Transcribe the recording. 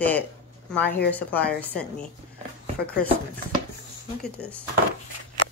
That my hair supplier sent me for Christmas. Look at this.